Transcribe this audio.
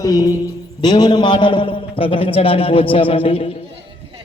దేవుని మాటలు ప్రకటించడానికి వచ్చామండి.